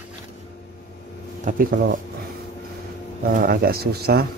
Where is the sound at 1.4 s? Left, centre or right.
Right.